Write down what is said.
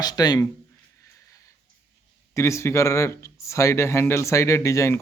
First time 30 স্পিকারের সাইডে, handle সাইডে ডিজাইন।